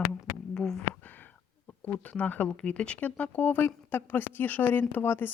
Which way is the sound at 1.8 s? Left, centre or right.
Left.